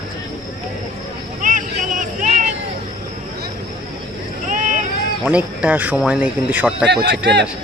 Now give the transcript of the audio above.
অনেকটা সময় নিয়ে কিন্তু শটটা করছে টেলার।